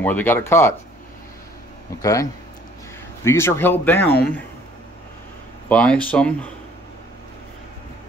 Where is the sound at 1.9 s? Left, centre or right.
Centre.